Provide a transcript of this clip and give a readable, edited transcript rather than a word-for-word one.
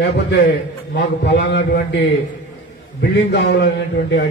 లేకపోతే మాకు ఫలానాటువంటి బిల్డింగ్ కావాలనేటువంటి.